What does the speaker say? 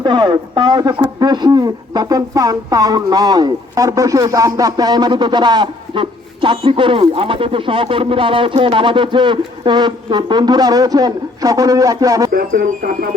হয়, তাও যে খুব বেশি বেতন পান তাও নয়। সর্বশেষ আমরা প্রাইমারিতে যারা যে চাকরি করি, আমাদের যে সহকর্মীরা রয়েছেন, আমাদের যে বন্ধুরা রয়েছেন, সকলেরই একই বেতন কাঠামো।